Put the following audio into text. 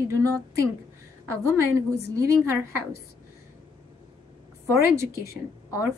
Do not think a woman who's leaving her house for education or